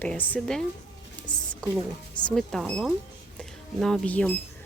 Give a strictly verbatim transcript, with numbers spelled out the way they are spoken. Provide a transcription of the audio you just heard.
Іде скло з металом на об'єм.